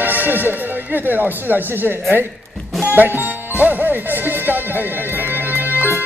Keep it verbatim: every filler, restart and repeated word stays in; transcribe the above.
谢谢乐队老师来，谢谢，哎，来，嘿嘿，七干嘿。